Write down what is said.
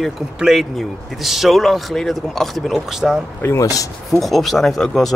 Weer compleet nieuw. Dit is zo lang geleden dat ik om 8 uur ben opgestaan. Maar jongens, vroeg opstaan heeft ook wel zijn